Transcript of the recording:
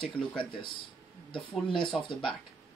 Take a look at this, the fullness of the bat.